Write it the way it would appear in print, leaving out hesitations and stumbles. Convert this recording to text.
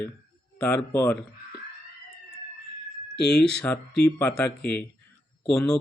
তারপর এই 7টি পাতাকে কোনো